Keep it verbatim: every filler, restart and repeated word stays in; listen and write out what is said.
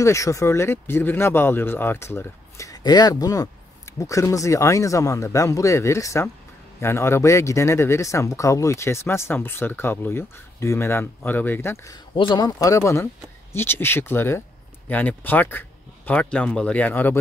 Ve şoförleri birbirine bağlıyoruz artıları. Eğer bunu, bu kırmızıyı aynı zamanda ben buraya verirsem, yani arabaya gidene de verirsem, bu kabloyu kesmezsem, bu sarı kabloyu düğmeden arabaya giden, o zaman arabanın iç ışıkları, yani park park lambaları, yani araba.